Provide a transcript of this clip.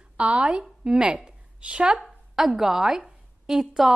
I met. شاب a guy.